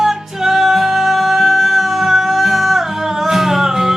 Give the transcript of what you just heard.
กเธอ